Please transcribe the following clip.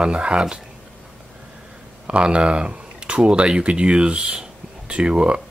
On a tool that you could use to